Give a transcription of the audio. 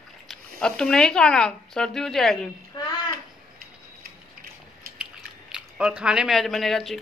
अब तुम नहीं खाना, सर्दी हो जाएगी। हाँ। और खाने में आज बनेगा चिकन।